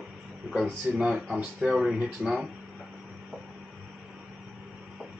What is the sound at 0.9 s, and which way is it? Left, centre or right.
Speech, centre.